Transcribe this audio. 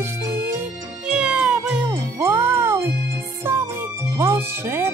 Небывалый, самый волшебный.